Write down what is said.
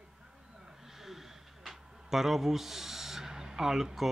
Parowóz Alco